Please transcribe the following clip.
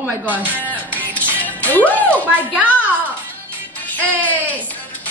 Oh my God. Ooh, my God. Hey.